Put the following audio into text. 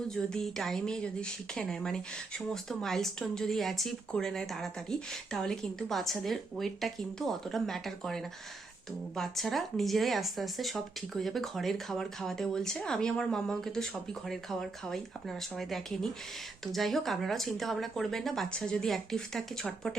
যদি টাইমে যদি শিখে নেয়, মানে সমস্ত মাইলস্টোন যদি অ্যাচিভ করে নেয় তাড়াতাড়ি, তাহলে কিন্তু বাচ্চাদের ওয়েটটা কিন্তু অতটা ম্যাটার করে না। তো বাচ্চারা নিজেরাই আস্তে আস্তে সব ঠিক হয়ে যাবে। ঘরের খাবার খাওয়াতে বলছে। আমি আমার মামাকে তো সবই ঘরের খাবার খাওয়াই, আপনারা সবাই দেখেনি। তো যাই হোক, আপনারাও চিন্তা ভাবনা করবেন না, বাচ্চা যদি অ্যাক্টিভ থাকে, ছটপটে।